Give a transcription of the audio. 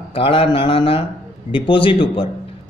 કાળા નાણાંના ડિપોઝિટ ઉપર.